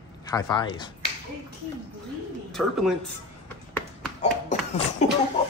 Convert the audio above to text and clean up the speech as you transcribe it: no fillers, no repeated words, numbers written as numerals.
High five. It keeps bleeding. Turbulence. Oh.